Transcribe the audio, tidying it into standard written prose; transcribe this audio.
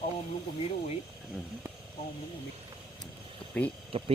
เอาลุงก็มีด้วยอุ้ย เอาลุงก็มี กะปิ กะปิ